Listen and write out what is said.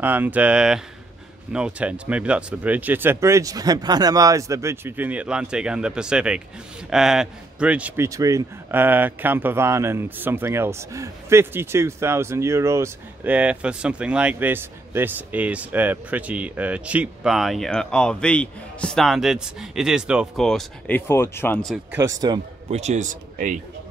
And no tent. Maybe that's the bridge. It's a bridge. Panama is the bridge between the Atlantic and the Pacific. Bridge between campervan and something else. 52,000 euros there for something like this. This is pretty cheap by RV standards. It is, though, of course, a Ford Transit Custom, which is a